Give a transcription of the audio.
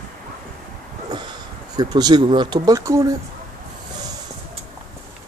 Che prosegue in un altro balcone.